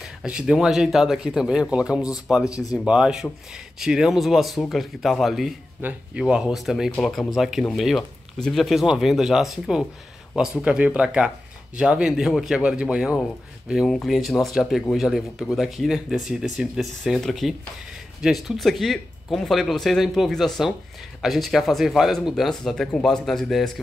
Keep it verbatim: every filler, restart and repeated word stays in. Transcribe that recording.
A gente deu uma ajeitada aqui também, colocamos os pallets embaixo, tiramos o açúcar que estava ali, né? E o arroz também colocamos aqui no meio, ó. Inclusive já fez uma venda já, assim que o, o açúcar veio pra cá. Já vendeu aqui agora de manhã, veio um cliente nosso, já pegou e já levou, pegou daqui, né? Desse, desse, desse centro aqui. Gente, tudo isso aqui, como falei pra vocês, é improvisação. A gente quer fazer várias mudanças, até com base nas ideias que